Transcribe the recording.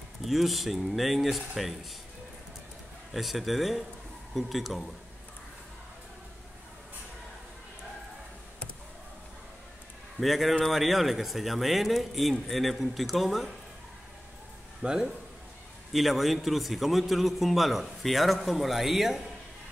Using namespace std punto y coma. Voy a crear una variable que se llame n, int n punto y coma, ¿vale? Y la voy a introducir. ¿Cómo introduzco un valor? Fijaros cómo la IA.